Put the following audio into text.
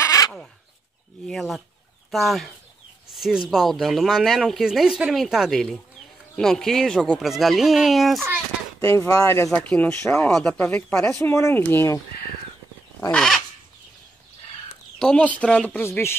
Olha lá. E ela tá se esbaldando. O Mané não quis nem experimentar dele. Não quis, jogou pras galinhas. Tem várias aqui no chão, ó. Dá pra ver que parece um moranguinho. Aí, ó. Tô mostrando pros bichinhos.